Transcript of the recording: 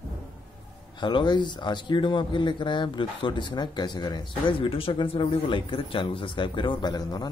Hello guys, आज की video में आपके लिए लेकर आए हैं ब्लूटूथ को डिस्कनेक्ट कैसे करें। So guys, video start करने से पहले वीडियो को लाइक करें, चैनल को सब्सक्राइब करें और बेल आइकन दबाना।